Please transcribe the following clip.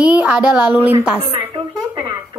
Ada lalu lintas.